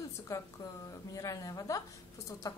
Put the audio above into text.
Как минеральная вода, просто вот так.